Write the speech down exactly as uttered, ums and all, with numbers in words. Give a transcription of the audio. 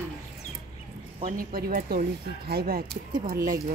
ପନିପରିବା ତୋଳିକି ଖାଇବା କେତେ ଭଲ ଲାଗିବ।